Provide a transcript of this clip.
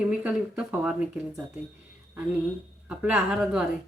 केमिकलयुक्त फवारणी केली जाते आणि आपल्या आहाराद्वारे.